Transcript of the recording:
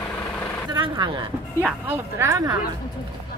Eraan hangen. Ja, half eraan hangen.